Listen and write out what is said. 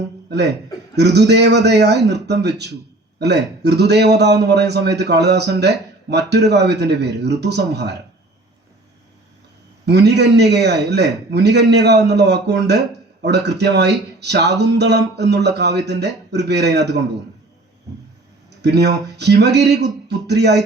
അല്ലെ? ഋതുദേവതയായി നൃത്തം വെച്ചു, അല്ലെ? ഋതുദേവത എന്ന് പറയുന്ന സമയത്ത് കാളിദാസന്റെ മറ്റൊരു കാവ്യത്തിന്റെ പേര് ഋതുസംഹാരം. മുനികന്യകയായി, അല്ലെ? മുനികന്യക എന്നുള്ള വാക്കുകൊണ്ട് അവിടെ കൃത്യമായി ശാകുന്തളം എന്നുള്ള കാവ്യത്തിന്റെ ഒരു പേര് അതിനകത്ത് കൊണ്ടുവന്നു. പിന്നെയോ ഹിമഗിരി പുത്രിയായി.